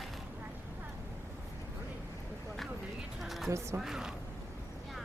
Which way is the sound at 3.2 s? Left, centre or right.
Centre.